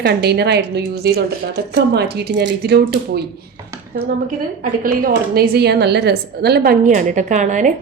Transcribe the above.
കണ്ടെയ്നറായിരുന്നു use ചെയ്തുകൊണ്ടിരുന്നത്. അതൊക്കെ മാറ്റിയിട്ട് ഞാൻ ഇതിലോട്ട് പോയി. അപ്പോൾ നമുക്കിത് അടുക്കളയിൽ ഓർഗനൈസ് ചെയ്യാൻ നല്ല ഭംഗിയാണ് കേട്ടോ കാണാൻ.